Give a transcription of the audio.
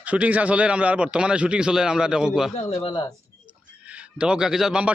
Shooting চা চলের, আমরার বর্তমানে শুটিং চলের, আমরা দেখউক্কা। দেখউক্কা, কিজাত বাম্পার।